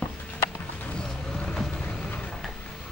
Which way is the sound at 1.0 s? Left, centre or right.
Left.